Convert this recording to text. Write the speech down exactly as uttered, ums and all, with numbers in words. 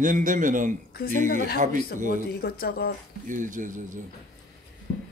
내년 되면은 그 생각을 하고 있어. 그, 모두 이것저것. 예, 저, 저, 저.